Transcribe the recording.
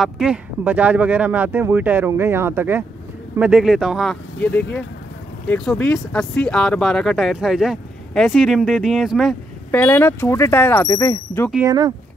आपके बजाज वगैरह में आते हैं वही टायर होंगे, यहाँ तक है, मैं देख लेता हूँ। हाँ ये देखिए 120 80 R12 का टायर साइज है। ऐसी रिम दे दी है इसमें। पहले ना छोटे टायर आते थे जो कि है ना।